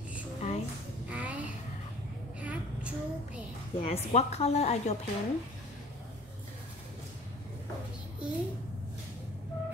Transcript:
I have two pens. Yes. What color are your pen? E.